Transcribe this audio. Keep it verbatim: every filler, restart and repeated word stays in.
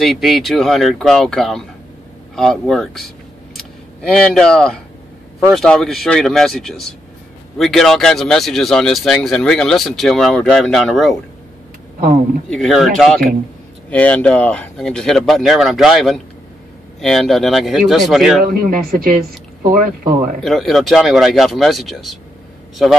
C P two hundred Qualcomm, how it works. And uh, first off, we can show you the messages. We get all kinds of messages on these things, and we can listen to them when we're driving down the road. Home. You can hear her talking. And uh, I can just hit a button there when I'm driving, and uh, then I can hit this You have one here. Zero new messages, four of four. It'll, it'll tell me what I got for messages. So if I